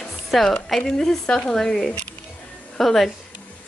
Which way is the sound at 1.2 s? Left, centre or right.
Left.